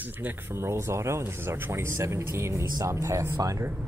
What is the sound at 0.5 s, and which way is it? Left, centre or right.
Speech, right.